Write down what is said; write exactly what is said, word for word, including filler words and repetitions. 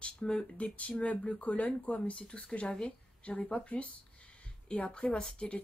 Des petits meubles colonnes quoi, mais c'est tout ce que j'avais, j'avais pas plus. Et après bah, c'était les